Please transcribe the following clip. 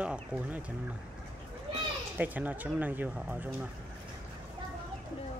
Ở cũ nữa chẳng nó. Tết chẳng nó chúng năng vô họ trong nó.